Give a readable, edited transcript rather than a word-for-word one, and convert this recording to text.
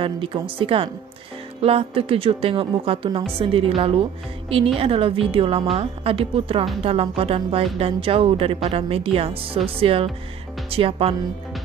Dikongsikan. Lah terkejut tengok muka tunang sendiri lalu, ini adalah video lama Adi Putra dalam keadaan baik dan jauh daripada media sosial ciapan.